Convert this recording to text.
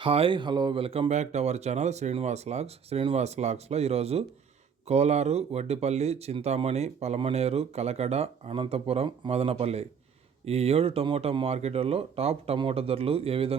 Hi, hello, welcome back to our channel Srinivas vlogs. Srinivas లాగ్స్లో ఈరోజు కోలారు, వడ్డిపల్లి, చింతామణి, పలమనేరు, కలకడ, అనంతపురం, మదనపల్లి ఈ 7 tomato మార్కెట్లలో top tomato ధరలు ఏ విధంగా.